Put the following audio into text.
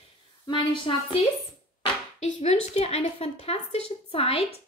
Meine Schatzis, ich wünsche dir eine fantastische Zeit.